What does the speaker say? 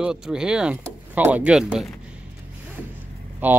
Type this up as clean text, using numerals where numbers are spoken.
Do it through here and call it good, but